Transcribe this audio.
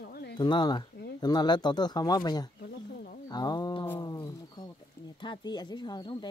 Tus no los, tus no lawv tos tuaj kho mob puas yog?